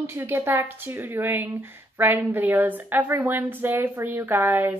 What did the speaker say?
To get back to doing writing videos every Wednesday for you guys.